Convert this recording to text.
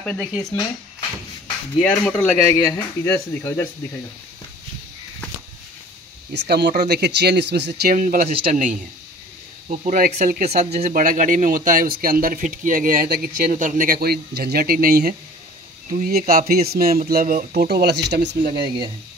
पे देखिए इसमें गियर मोटर लगाया गया है, इधर से दिखाओ, इधर से दिखाओ। इसका मोटर देखिए, चेन इसमें से चेन वाला सिस्टम नहीं है, वो पूरा एक्सल के साथ जैसे बड़ा गाड़ी में होता है उसके अंदर फिट किया गया है, ताकि चेन उतरने का कोई झंझट ही नहीं है। तो ये काफ़ी इसमें मतलब टोटो वाला सिस्टम इसमें लगाया गया है।